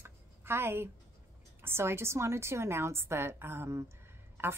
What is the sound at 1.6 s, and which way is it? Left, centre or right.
A woman's voice, right.